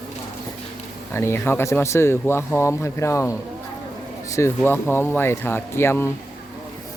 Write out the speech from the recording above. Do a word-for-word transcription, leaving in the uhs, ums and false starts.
อันนี้เฮาก็สิมาซื้อหัวหอมให้พี่น้อง ซื้อหัวหอมไว้ถ้าเกียม